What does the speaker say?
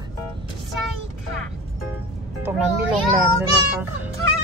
ใช่ค่ะ ตรงนั้นมีโรงแรมด้วยนะคะ